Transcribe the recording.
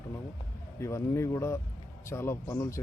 ఇవన్నీ కూడా చాలా పనులు.